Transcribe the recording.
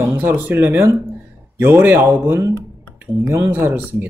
명사로 쓰려면 열의 아홉은 동명사를 씁니다.